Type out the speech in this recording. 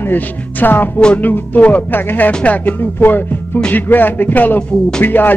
Time for a new thought, pack a half pack of Newport, Fuji graphic, colorful, B.I.